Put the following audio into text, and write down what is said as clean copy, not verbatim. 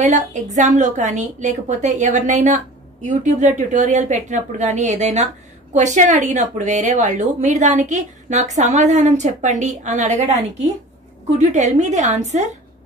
ఒకవేళ ఎగ్జామ్లో కానీ లేకపోతే ఎవరినైనా యూట్యూబ్లో ట్యుటోరియల్ పెట్టినప్పుడు కానీ ఏదైనా క్వశ్చన్ అడిగినప్పుడు వేరే వాళ్ళు మీరు దానికి నాకు సమాధానం చెప్పండి అని అడగడానికి could you tell me the answer?